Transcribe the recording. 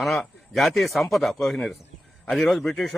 మన జాతీయ సంపద కోహినూర్. అది ఈరోజు బ్రిటిష్.